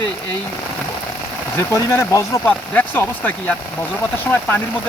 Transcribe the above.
এই যে পরিমাণে বজ্রপাত, দেখছো অবস্থা কি, আর বজ্রপাতের সময় পানির মধ্যে।